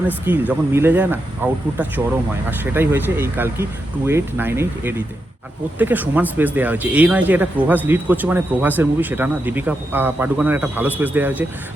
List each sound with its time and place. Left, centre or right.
0.3 s speech: centre